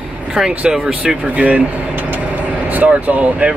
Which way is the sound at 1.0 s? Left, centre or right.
Right.